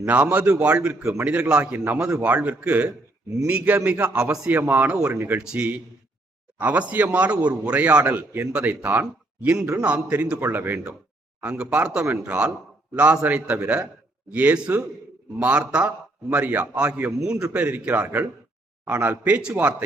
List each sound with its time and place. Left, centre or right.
0.0 s speech: centre
1.7 s a man's voice: right; by 4.5 s centre
4.7 s a man's voice: right
5.4 s speech: centre
11.4 s a man's voice: centre